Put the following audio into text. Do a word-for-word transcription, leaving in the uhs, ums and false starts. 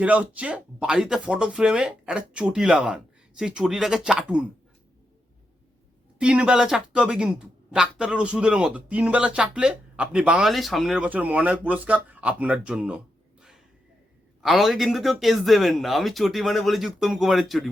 সেটা হচ্ছে বাড়িতে ফটো ফ্রেমে একটা চটি লাগান, সেই চটিটাকে চাটুন। তিন বেলা চাটতে হবে কিন্তু, ডাক্তারের ওষুধের মতো। তিন বেলা চাটলে আপনি বাঙালি, সামনের বছর মহানায়ক পুরস্কার আপনার জন্য। আমাকে কিন্তু কেউ কেস দেবেন না, আমি চটি মানে বলেছি উত্তম কুমারের চটি।